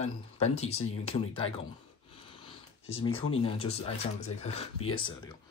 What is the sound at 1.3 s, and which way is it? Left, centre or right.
Speech, centre.